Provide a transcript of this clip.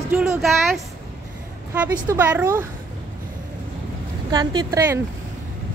Dulu guys. Habis itu baru ganti tren.